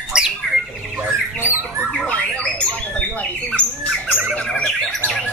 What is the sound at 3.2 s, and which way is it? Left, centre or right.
Squawk, centre.